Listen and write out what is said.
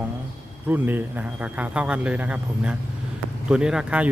รุ่นนี้นะฮะราคาเท่ากันเลยนะครับผมนะ ตัวนี้ราคาอยู่